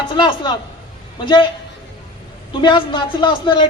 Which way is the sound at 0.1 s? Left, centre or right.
Centre.